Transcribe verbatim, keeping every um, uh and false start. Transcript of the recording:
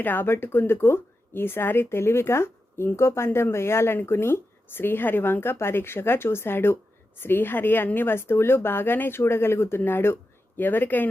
రాబట్టుకుందుకు ఈసారి తెలివిగా ఇంకో పందెం వేయాలనుకుని శ్రీహరి వంక పరీక్షగా చూశాడు. శ్రీహరి అన్ని వస్తువులు బాగానే చూడగలుగుతున్నాడు. ఎవరికైనా.